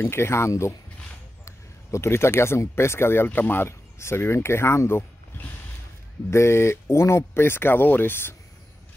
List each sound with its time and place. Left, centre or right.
0.1 s speech: left